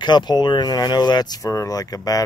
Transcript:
Cup holder, and then I know that's for like a battery.